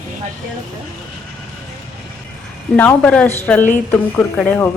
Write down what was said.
ನಾವು ಬರೋ ಅಷ್ಟರಲ್ಲಿ ತುಮಕೂರು ಕಡೆ ಹೋಗೋ.